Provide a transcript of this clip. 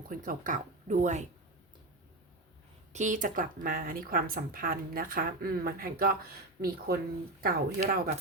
คนเก่าๆด้วย ที่จะกลับมาในความสัมพันธ์นะคะบางท่านก็มีคนเก่าที่เราแบบ